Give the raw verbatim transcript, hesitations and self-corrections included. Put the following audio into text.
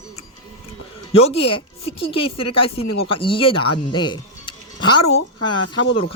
여기에 스킨 케이스를 깔 수 있는 것과 이게 나왔는데 바로 하나 사보도록.